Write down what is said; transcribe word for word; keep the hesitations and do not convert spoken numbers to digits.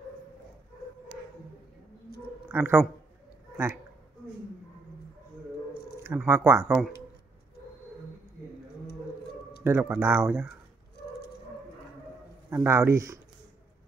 Ăn không? Này. Ăn hoa quả không? Đây là quả đào nhá. Ăn đào đi.